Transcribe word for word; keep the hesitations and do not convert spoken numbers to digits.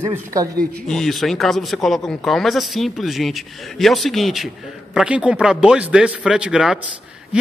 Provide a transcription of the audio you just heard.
Esticar direitinho. Isso, aí em casa você coloca com calma, mas é simples, gente. E é o seguinte, para quem comprar dois desses, frete grátis. E